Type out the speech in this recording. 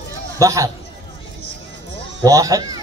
بحر. واحد.